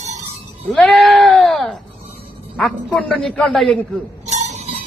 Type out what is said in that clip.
ಅಕ್ಕೊಂಡು ನಿಕ್ಕಂಡ ಎಂಕ್.